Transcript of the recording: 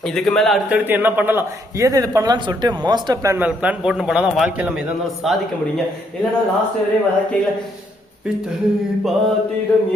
இதுக்கு மேலே அடுத்தடுத்து என்ன பண்ணலாம், ஏது இது பண்ணலாம்னு சொல்லிட்டு மாஸ்டர் பிளான் மேலே பிளான் போட்டுன்னு போனால் தான் வாழ்க்கையில் நம்ம எதா இருந்தாலும் சாதிக்க முடியுங்க. இல்லைன்னா லாஸ்ட் வரையும் வாழ்க்கையில் பித்தளை பாத்திரம்.